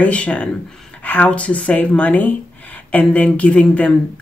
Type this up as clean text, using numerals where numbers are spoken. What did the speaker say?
How to save money, and then giving them